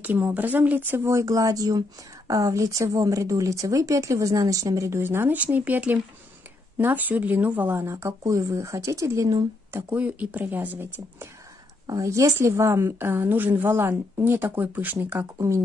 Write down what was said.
Таким образом, лицевой гладью, в лицевом ряду лицевые петли, в изнаночном ряду изнаночные петли на всю длину волана. Какую вы хотите длину, такую и провязывайте. Если вам нужен волан не такой пышный, как у меня,